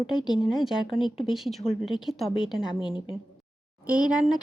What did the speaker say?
ওটাই টেনে নেয়, যার কারণে একটু বেশি ঝোল রেখে তবে এটা নামিয়ে নেবেন। এই রান্না।